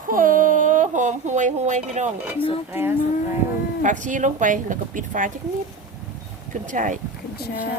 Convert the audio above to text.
โอ้หอมห่วยห่วยพี่น้อง สุกแล้วสุกแล้ว ผักชีลงไปแล้วก็ปิดฝาจักนิด ขึ้นช่าย ขึ้นช่า